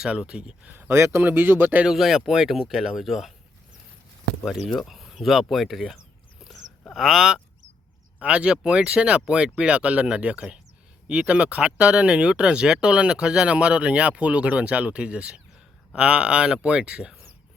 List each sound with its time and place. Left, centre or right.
0.0 s speech: centre
0.7 s speech: right
0.9 s a man's voice: right
1.2 s speech: right
1.8 s speech: centre
4.8 s speech: centre
6.4 s a sound: centre
6.9 s speech: centre
8.2 s speech: centre